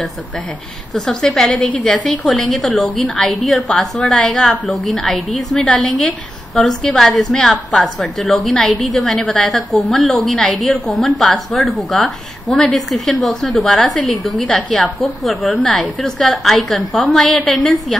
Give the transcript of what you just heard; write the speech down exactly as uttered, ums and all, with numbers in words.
कर सकता है। तो सबसे पहले देखिए, जैसे ही खोलेंगे तो login I D और पासवर्ड आएगा। आप login I D इसमें डालेंगे और उसके बाद इसमें आप पासवर्ड, जो login I D जो मैंने बताया था common login I D और कॉमन पासवर्ड होगा, वो मैं डिस्क्रिप्शन बॉक्स में दोबारा से लिख दूंगी ताकि आपको प्रॉब्लम ना आए। फिर उसके बाद I confirm my attendance.